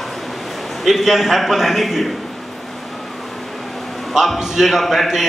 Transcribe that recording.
It can happen anywhere. आप किसी जगह बैठे हैं।